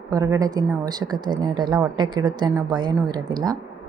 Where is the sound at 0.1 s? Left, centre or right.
Centre.